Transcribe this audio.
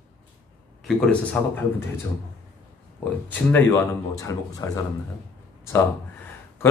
길거리에서 사과 팔면 되죠. 뭐 침례 요한은 뭐 잘 먹고 잘 살았나요? 자.